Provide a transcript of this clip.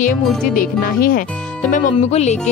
ये मूर्ति देखना ही है। तो मैं मम्मी को लेके।